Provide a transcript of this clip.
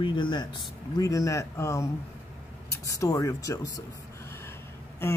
Reading that story of Joseph.